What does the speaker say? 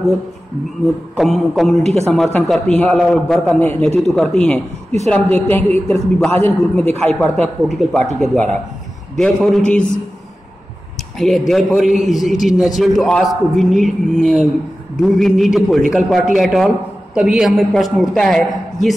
Community का समर्थन करती हैं, अलग अलग वर्ग का नेतृत्व करती हैं। इस तरह हम देखते हैं कि एक तरह से विभाजन के रूप में दिखाई पड़ता है पॉलिटिकल पार्टी के द्वारा। Therefore it is natural to ask, do we need a political party at all? तब ये हमें प्रश्न उठता है, ये।